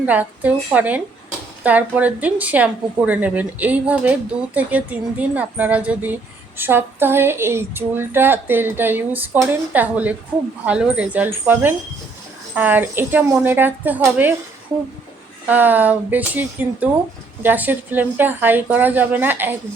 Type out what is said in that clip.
রাখতেও পারেন, তারপরের দিন শ্যাম্পু করে নেবেন। এইভাবে 2 থেকে 3 দিন আপনারা যদি সপ্তাহে এই তেলটা ইউজ করেন তাহলে খুব ভালো রেজাল্ট পাবেন। আর এটা মনে রাখতে হবে, খুব বেশি কিন্তু গ্যাসের ফ্লেমটা হাই করা যাবে না।